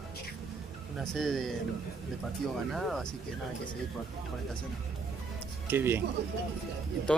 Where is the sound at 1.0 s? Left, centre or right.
Centre.